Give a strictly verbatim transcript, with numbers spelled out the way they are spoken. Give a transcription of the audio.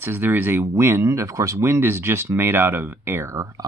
It says there is a wind. Of course, wind is just made out of air.